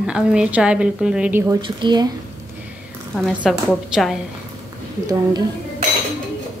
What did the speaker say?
अभी मेरी चाय बिल्कुल रेडी हो चुकी है और मैं सबको चाय दूंगी।